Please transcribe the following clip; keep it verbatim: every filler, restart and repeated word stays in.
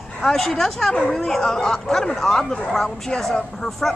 Uh, she does have a really uh, uh, kind of an odd little problem. She has a, her front